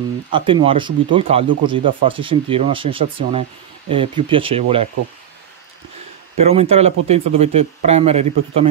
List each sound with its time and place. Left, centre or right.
0.3 s speech: centre
6.4 s speech: centre